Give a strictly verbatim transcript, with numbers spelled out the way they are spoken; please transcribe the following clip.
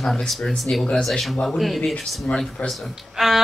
Amount of experience in the organisation. Why wouldn't you be interested in running for president?